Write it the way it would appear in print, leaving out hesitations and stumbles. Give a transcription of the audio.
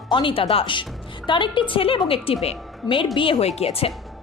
অনিতা দাস। তার একটি ছেলে এবং একটি মেয়ে। মেয়ের বিয়ে হয়ে গিয়েছে।